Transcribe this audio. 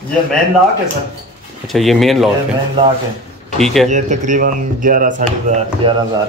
ये main lock है sir. अच्छा, ये मेन लॉक है। मेन लॉक है, ठीक है। ये तकरीबन 11,500 11,000।